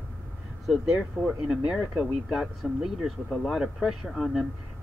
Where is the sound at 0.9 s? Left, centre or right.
Centre.